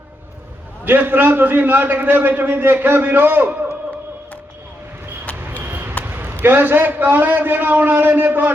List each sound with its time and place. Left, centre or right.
0.9 s a man's voice: right
5.6 s basketball bounce: right
6.1 s a sound: right
6.4 s a man's voice: right